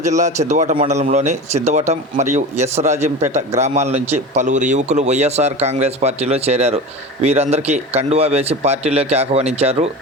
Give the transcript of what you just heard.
జిల్లా సిద్ధవటం మండలంలోని సిద్ధవటం మరియు ఎస్ రాజంపేట గ్రామాల నుంచి పలువురు యువకులు వైఎస్ఆర్ కాంగ్రెస్ పార్టీలో చేరారు. వీరందరికీ కండువా వేసి పార్టీలోకి ఆహ్వానించారు.